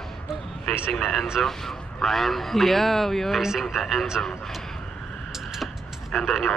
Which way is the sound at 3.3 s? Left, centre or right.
Centre.